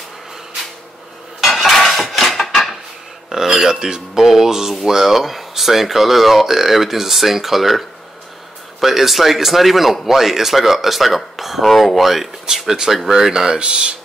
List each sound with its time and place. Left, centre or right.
1.4 s dishes: centre
3.3 s a sound: centre
3.6 s speech: centre
8.8 s speech: centre; by 13.9 s right